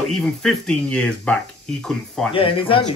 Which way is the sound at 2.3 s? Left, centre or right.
Centre.